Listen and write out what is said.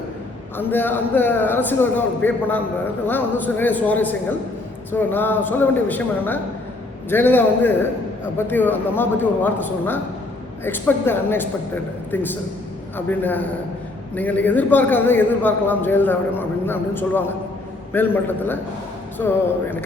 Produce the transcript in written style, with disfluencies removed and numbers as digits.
அந்த அந்த அரசியல்வாதி தான் அவருக்கு பே பண்ணார்ன்றதெல்லாம் வந்து நிறைய சுவாரஸ்யங்கள். ஸோ நான் சொல்ல வேண்டிய விஷயம் என்னென்னா, ஜெயலலிதா வந்து பற்றி, அந்த அம்மா பற்றி ஒரு வார்த்தை சொன்னால், expect the unexpected things அப்படின்னு, நீங்கள் எதிர்பார்க்காததை எதிர்பார்க்கலாம் ஜெயலலிதாவிடம் அப்படின்னு சொல்லுவாங்க மேல்மட்டத்தில். ஸோ எனக்கு.